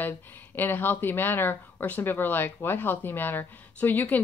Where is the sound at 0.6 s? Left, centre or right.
Left.